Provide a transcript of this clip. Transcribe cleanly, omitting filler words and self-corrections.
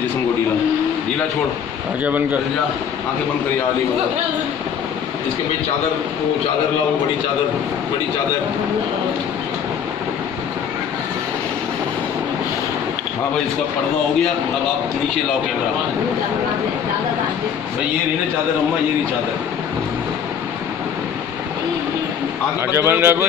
जिस्म को ढीला ढीला छोड़, आंखें बंद कर, जा, आंखें बंद कर। या अली मदद। इसके भाई चादर, वो चादर लाओ, बड़ी चादर, बड़ी चादर। हाँ भाई इसका पर्दा हो गया। अब आप नीचे लाओ कैमरा। भाई ये रही ना चादर अम्मा, ये रही चादर। आंखें बंद रखो।